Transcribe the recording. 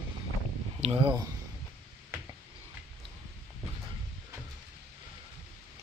Wow.